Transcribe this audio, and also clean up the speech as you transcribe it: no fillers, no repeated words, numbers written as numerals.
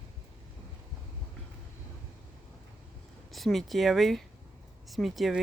Сміттєвий. Сміттєвий.